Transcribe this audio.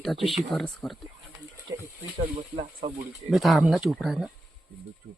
त्याची शिफारस करते. बे थांब ना, चुप राह ना.